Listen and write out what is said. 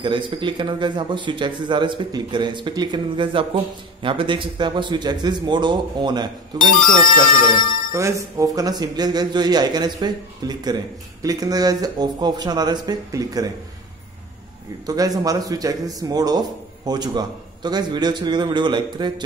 करें। इस पर क्लिक करने के बाद यहाँ पर स्विच एक्सेस आ रहा है, इस पर क्लिक करें। इस पर क्लिक करने के बाद आपको यहाँ पे देख सकते हैं आपका switch access mode on है। तो गाइस इसे ऑफ कैसे करें? तो गाइस ऑफ करना सिंपली है गाइस, जो ये आइकन है इस पर क्लिक करें। क्लिक करने के बाद ऑफ का ऑप्शन आ रहा है, इस पर क्लिक करें। तो गाइस हमारा switch access mode of हो चुका। तो गाइस वीडियो अच्छी लगी तो वीडियो को लाइक करें।